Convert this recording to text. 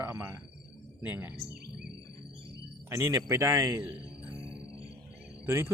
เอามา เนี่ยไง อันนี้เหน็บไปได้ ตัวนี้